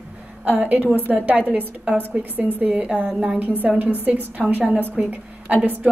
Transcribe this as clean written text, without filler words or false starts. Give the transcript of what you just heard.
It was the deadliest earthquake since the 1976 Tangshan earthquake and the